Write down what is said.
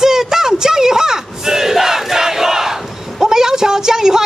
死当江宜桦，死当江宜桦。我们要求江宜桦。